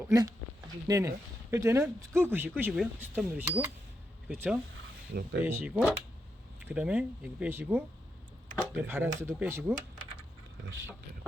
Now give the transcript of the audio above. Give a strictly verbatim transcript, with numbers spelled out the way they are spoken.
네. 네네. 이럴 때는 끄, 끄시, 끄시고요. 스톱 누르시고, 그렇죠? 이거 빼고. 빼시고, 그 다음에 여기 빼시고, 밸런스도 빼시고. 다시 빼고.